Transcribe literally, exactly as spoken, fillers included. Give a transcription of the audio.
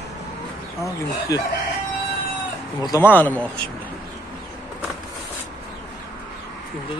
Ha, yumurtluyor. Yumurtlama anı mı o şimdi? Yumurta.